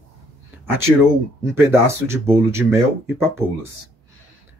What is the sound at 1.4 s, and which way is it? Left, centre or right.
Speech, centre.